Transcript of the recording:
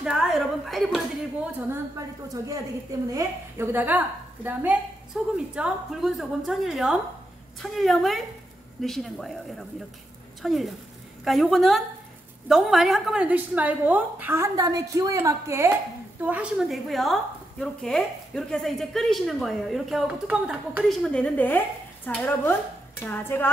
여러분 빨리 보여드리고 저는 빨리 또 저기 해야 되기 때문에 여기다가 그 다음에 소금 있죠? 굵은 소금 천일염을 넣으시는 거예요. 여러분 이렇게 천일염. 그러니까 요거는 너무 많이 한꺼번에 넣으시지 말고 다 한 다음에 기호에 맞게 또 하시면 되고요. 요렇게 해서 이제 끓이시는 거예요. 이렇게 하고 뚜껑 닫고 끓이시면 되는데, 자 여러분, 자 제가.